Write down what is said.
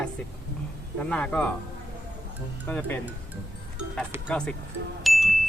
80 ด้านหน้าก็จะเป็น 80 90